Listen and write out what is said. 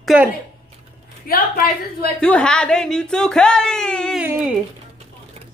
Good. Your price is way too high. They need to cut it.